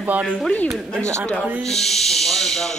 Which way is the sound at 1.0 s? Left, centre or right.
Right.